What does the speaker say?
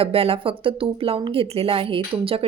डब्याला फक्त तूप लावून घेतलेलं आहे. तुमच्याकडे.